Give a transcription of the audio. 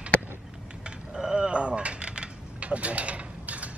Oh, okay.